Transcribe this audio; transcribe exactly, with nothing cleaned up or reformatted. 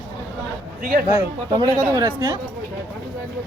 ভাই, টমেটো কত করে আজকে?